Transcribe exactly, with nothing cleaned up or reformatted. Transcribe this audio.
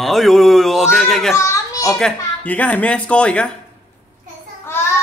哎呦呦呦，OK OK OK OK，而家係咩 score 而家？